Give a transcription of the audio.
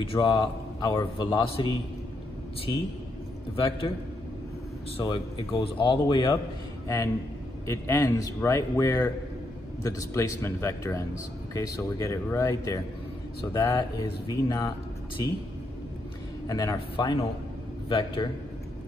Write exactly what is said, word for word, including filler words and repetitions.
We draw our velocity t vector. So it, it goes all the way up and it ends right where the displacement vector ends. Okay, so we get it right there. So that is V naught t. And then our final vector.